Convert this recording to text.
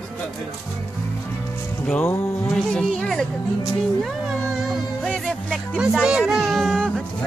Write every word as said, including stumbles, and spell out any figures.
Guys. Uy, reflective diary.